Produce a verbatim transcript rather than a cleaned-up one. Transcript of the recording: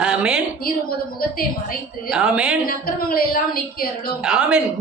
ஆமென். நீர் உமது முகத்தை மறைத்து ஆமென். என் அக்கிரமங்களை எல்லாம் நீக்கி அருளும். ஆமென்.